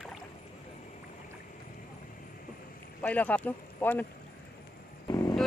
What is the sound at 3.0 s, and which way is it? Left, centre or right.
Speech, centre.